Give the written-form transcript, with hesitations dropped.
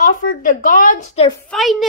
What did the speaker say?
Offered the gods their finest.